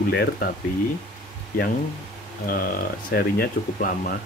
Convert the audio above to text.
Reguler tapi yang serinya cukup lama.